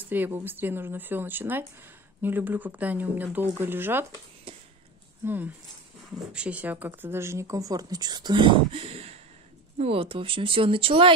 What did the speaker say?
Побыстрее, побыстрее нужно все начинать. Не люблю, когда они у меня долго лежат. Ну, вообще себя как-то даже некомфортно чувствую. Ну вот, в общем, все, начала.